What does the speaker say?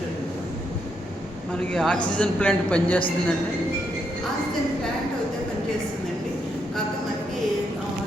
మనకి oxygen plant పనిచేస్తుందండి? Oxygen plant అయితే పనిచేస్తుందండి. కాకపోతే మనకి.